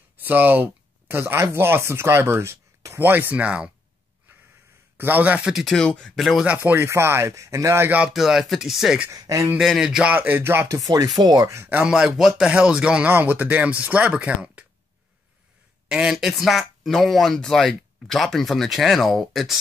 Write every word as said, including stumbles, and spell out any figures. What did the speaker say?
So, 'cause I've lost subscribers twice now. 'Cause I was at fifty-two, then it was at forty-five, and then I got up to like fifty-six, and then it dropped, it dropped to forty-four. And I'm like, what the hell is going on with the damn subscriber count? And it's not, no one's like dropping from the channel. It's